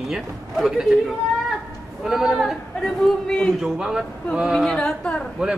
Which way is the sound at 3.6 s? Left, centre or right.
Centre.